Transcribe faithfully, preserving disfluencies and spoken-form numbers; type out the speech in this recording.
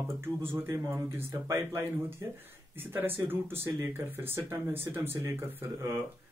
पर ट्यूब्स होते हैं, मानो कि जिस तरह पाइपलाइन होती है, इसी तरह से रूट से लेकर फिर स्टेम है, स्टेम से लेकर फिर।